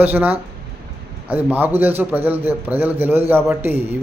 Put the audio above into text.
ఆలోచన అది మాకు తెలుసు, ప్రజలకు తెలియదు కాబట్టి.